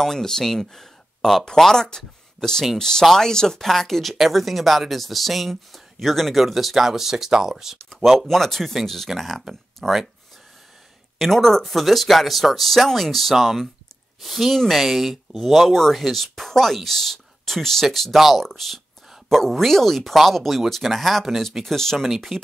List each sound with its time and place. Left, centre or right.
0.0 s speech: centre
11.1 s speech: centre